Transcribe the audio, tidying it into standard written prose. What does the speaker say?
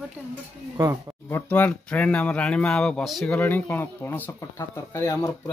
କଣ ବର୍ତ୍ତମାନ ଫ୍ରେଣ୍ଡ, ଆମର ରାଣୀମା ଆଉ ବସିଗଲେଣି। କ'ଣ ପଣସ କଠା ତରକାରୀ ଆମର ପୁରା।